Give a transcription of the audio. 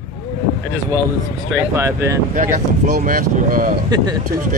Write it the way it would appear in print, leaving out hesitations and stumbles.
I just welded some straight pipe in. I got some Flowmaster two-stage.